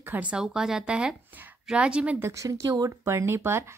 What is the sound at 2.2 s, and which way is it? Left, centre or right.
Speech, right.